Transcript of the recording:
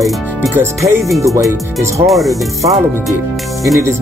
Because paving the way is harder than following it, and it is.